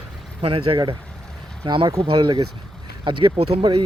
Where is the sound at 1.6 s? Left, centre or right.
Right.